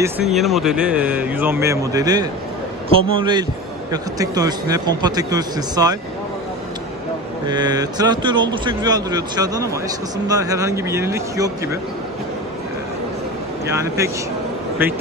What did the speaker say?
Case'in yeni modeli, 110B modeli Common Rail yakıt teknolojisine, pompa teknolojisine sahip. Traktör oldukça güzel duruyor dışarıdan ama iç kısımda herhangi bir yenilik yok gibi. Yani pek.